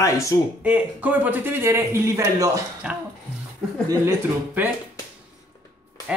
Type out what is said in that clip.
Dai, su. E come potete vedere il livello delle truppe.